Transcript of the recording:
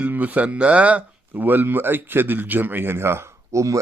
Müsenna vel müekkedil cem'i yani ha. O.